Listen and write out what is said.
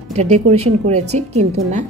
এটা ডেকোরেশন করেছি, কিন্তু না।